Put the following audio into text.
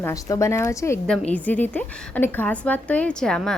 નાસ્તો બનાવે છે એકદમ ઇઝી રીતે. અને ખાસ વાત તો એ છે આમાં.